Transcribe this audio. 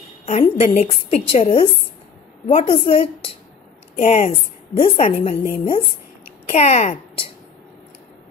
And the next picture is, what is it? Yes, this animal name is cat.